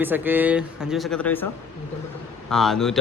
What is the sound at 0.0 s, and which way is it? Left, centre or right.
Speech, centre.